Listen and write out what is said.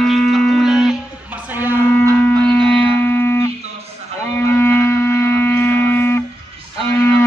Maging makulay, masaya at maligaya dito sa Caloocan. Talagang kayo ang.